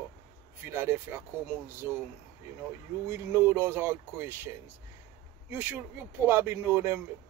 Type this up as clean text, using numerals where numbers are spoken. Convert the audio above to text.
Philadelphia chromosome. You know, you will know those hard questions. You probably know them.